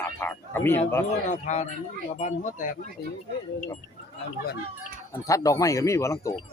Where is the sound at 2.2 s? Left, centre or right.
Left.